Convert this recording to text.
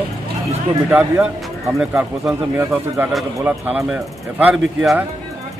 इसको मिटा दिया। हमने कारपोरेशन से मेयर साहब से जाकर के बोला, थाना में FIR भी किया है।